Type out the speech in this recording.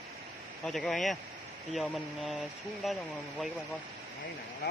Thôi chào các bạn nha. Bây giờ mình xuống đó rồi mình quay các bạn coi.